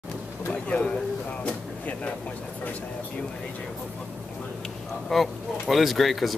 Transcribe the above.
Like, he had 9 points in the first half. You and AJ were both looking for him. Oh, well, it's great because